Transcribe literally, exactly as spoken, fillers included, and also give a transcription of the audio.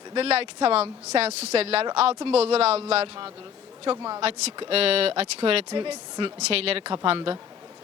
Dediler ki tamam sen sus dediler. Altın bozlar aldılar. Mağduruz. Çok mağdur. Açık e, açık öğretim Evet. sın- şeyleri kapandı.